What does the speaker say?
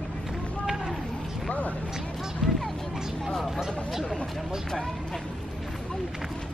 もう一回。